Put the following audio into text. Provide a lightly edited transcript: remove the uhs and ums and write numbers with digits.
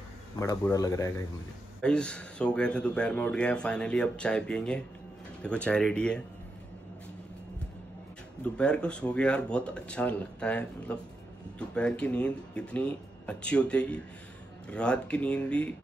बड़ा बुरा लग रहा है गाइस मुझे। गाइस सो गए थे दोपहर में, उठ गए हैं फाइनली। अब चाय पियेंगे, देखो चाय रेडी है। दोपहर को सो गए यार, बहुत अच्छा लगता है। मतलब दोपहर की नींद इतनी अच्छी होती है कि रात की नींद भी।